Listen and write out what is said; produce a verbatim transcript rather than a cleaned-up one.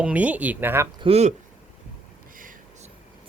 รงนี้อีกนะครับ คือ